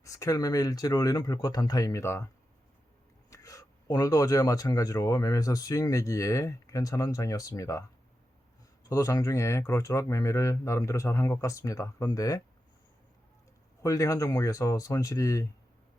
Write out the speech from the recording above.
스켈 매매 일지를 올리는 불꽃 단타입니다. 오늘도 어제와 마찬가지로 매매에서 수익 내기에 괜찮은 장이었습니다. 저도 장중에 그럭저럭 매매를 나름대로 잘 한 것 같습니다. 그런데 홀딩한 종목에서 손실이